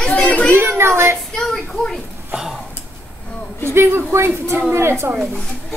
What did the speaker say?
You didn't know it. Still recording. Oh. He's been recording for 10 minutes already.